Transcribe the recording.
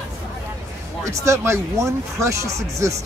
It's that my one precious existence.